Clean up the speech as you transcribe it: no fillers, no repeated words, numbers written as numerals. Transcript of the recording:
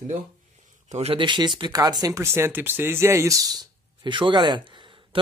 Entendeu? Então eu já deixei explicado 100% aí pra vocês e é isso. Fechou, galera?